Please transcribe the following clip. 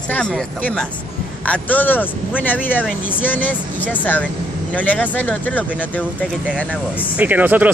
Estamos, ¿qué más? A todos, buena vida, bendiciones y ya saben, no le hagas al otro lo que no te gusta que te hagan a vos. Y que nosotros